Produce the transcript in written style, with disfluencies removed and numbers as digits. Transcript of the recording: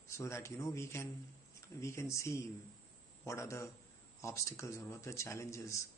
so that we can see what are the obstacles or what the challenges.